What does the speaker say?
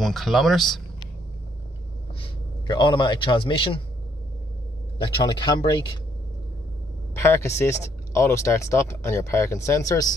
Kilometers. Your automatic transmission, electronic handbrake, park assist, auto start stop, and your parking sensors.